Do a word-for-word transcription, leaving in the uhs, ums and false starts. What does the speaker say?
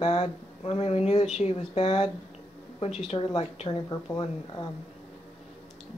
Bad. I mean, we knew that she was bad when she started like turning purple and um,